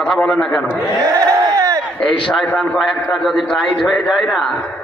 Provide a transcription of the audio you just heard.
কথা বলে না কেন? এই শয়তান কয়েকটা যদি টাইট হয়ে যায় না,